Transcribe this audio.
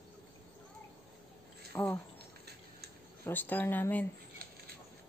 Oh, rooster namin.